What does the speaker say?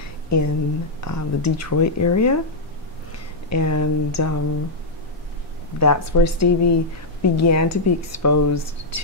In the Detroit area. And that's where Stevie began to be exposed.